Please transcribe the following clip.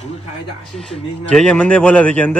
Buni tagida shuncha mehnat. Keyin bunday bo'ladi ekanda.